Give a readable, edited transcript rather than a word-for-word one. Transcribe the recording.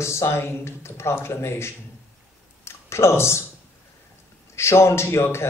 Signed the proclamation. Plus, Sean T. O'Kelly.